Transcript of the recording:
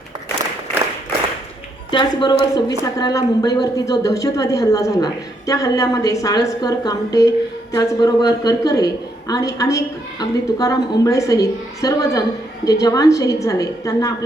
त्याचबरोबर 26/11ला मुंबईवरती जो दहशतवादी हल्ला झाला, त्या हल्ल्यामध्ये साळसकर, कामटे, त्याचबरोबर करकरे आणि अनेक, अगदी तुकाराम ओंबळेसहित सर्वजण जे जवान शहीद झाले, त्यांना आपल्या.